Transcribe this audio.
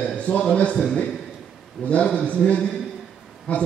Soo dhammaystirnay wasaaradda dhismaheedii.